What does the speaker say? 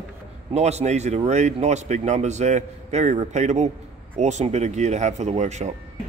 Nice and easy to read, nice big numbers there, very repeatable, awesome bit of gear to have for the workshop.